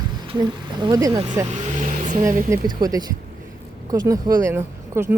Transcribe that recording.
Година це навіть не підходить. Кожну хвилину, кожну.